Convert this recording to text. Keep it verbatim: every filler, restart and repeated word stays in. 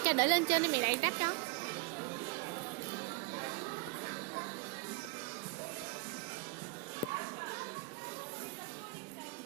Cho để lên trên đi mẹ đẩy đắp cho.